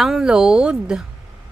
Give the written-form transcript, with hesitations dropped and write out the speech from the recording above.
Download.